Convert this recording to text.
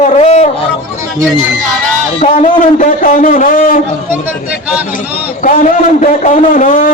ಕಾನೂನಂತೆ ಕಾನೂನು, ಕಾನೂನಂತೆ ಕಾನೂನು.